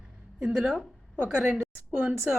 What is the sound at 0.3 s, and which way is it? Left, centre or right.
A woman's voice, right.